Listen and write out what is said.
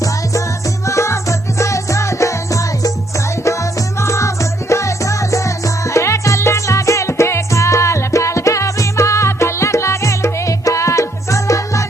काय ग भीमा भरती काय झालं नाही, काय ग भीमा भरती काय झालं नाही. ए कल्याणला गेलते काल, काल ग भीमा कल्याणला गेलते काल. कल्याणला.